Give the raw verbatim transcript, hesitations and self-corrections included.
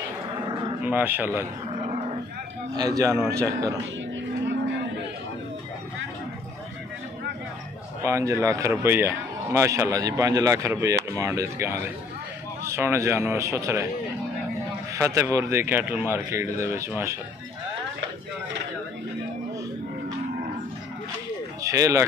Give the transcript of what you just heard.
माशाअल्लाह जी, ये जानवर चेक करो, पाँच लाख रुपया। माशाअल्लाह जी, पाँच लाख रुपया डिमांड इस गां दे। सोहने जानवर सुथरे फतेहपुर दी कैटल मार्केट दे विच माशाअल्लाह। छे लाख।